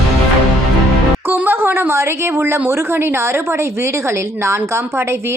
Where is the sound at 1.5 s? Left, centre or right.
Right.